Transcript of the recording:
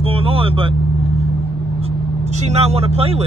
Going on, but she not want to play with.